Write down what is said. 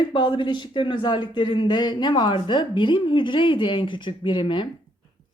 Bağlı bileşiklerin özelliklerinde ne vardı? Birim hücreydi en küçük birimi.